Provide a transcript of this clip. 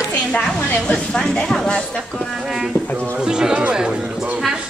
Seen that one. It was fun. They had a lot of stuff going on there. Who'd you go with? Huh?